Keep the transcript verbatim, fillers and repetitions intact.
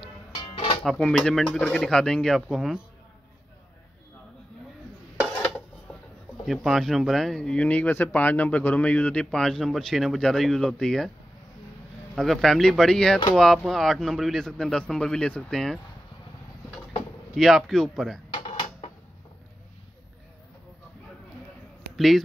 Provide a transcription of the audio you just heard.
आपको मेजरमेंट भी करके दिखा देंगे आपको हम। ये पाँच नंबर है यूनिक। वैसे पाँच नंबर घरों में यूज़ होती है, पाँच नंबर छः नंबर ज़्यादा यूज़ होती है। अगर फैमिली बड़ी है तो आप आठ नंबर भी ले सकते हैं, दस नंबर भी ले सकते हैं, ये आपके ऊपर है। प्लीज़।